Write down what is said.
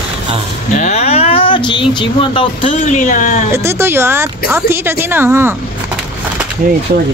À, chỉ muốn tao thứ đi là. Tôi vừa ở thí cho thế nào hả? Tôi.